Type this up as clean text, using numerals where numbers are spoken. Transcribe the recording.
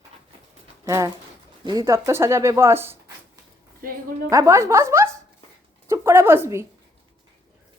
হ্যাঁ, দিদি তত্ত্ব সাজাবে, বস। হ্যাঁ, বস বস বস, চুপ করে বসবি।